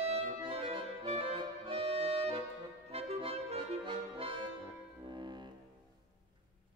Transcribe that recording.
(no speech)